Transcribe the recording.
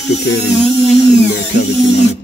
To caries ال cavity.